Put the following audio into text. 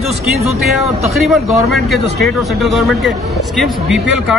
जो स्कीम्स होती हैं और तकरीबन गवर्नमेंट के जो स्टेट और सेंट्रल गवर्नमेंट के schemes BPL card.